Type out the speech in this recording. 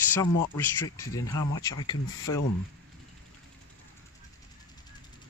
Somewhat restricted in how much I can film.